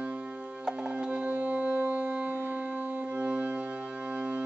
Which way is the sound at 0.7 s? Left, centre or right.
Right.